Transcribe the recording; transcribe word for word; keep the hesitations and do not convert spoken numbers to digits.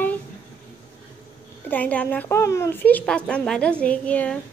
Bitte einen Daumen nach oben und viel Spaß dann bei der Serie.